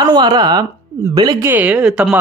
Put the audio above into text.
ಭಾನುವಾರ ಬೆಳಗ್ಗೆ ತಮ್ಮ